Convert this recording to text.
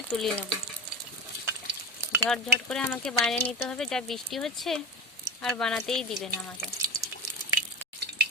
তুলে নেব। ঝটঝট করে আমাকে বানিয়ে নিতে হবে, যা বৃষ্টি হচ্ছে আর বানাতেই দিবে না আমাকে।